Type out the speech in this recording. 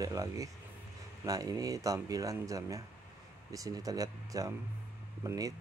Lagi. Nah, ini tampilan jam ya. Di sini kita lihat jam, menit.